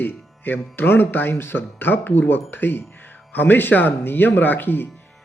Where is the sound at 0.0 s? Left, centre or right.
Left.